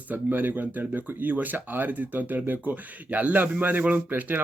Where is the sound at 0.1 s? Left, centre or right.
Right.